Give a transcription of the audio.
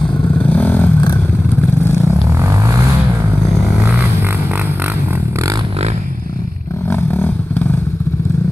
(no speech)